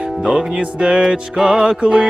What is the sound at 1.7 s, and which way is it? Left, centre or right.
Music, right.